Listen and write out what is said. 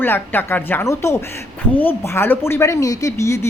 লাখ টাকার, জানো তো, খুব ভালো পরিবারে মেয়েকে বিয়ে।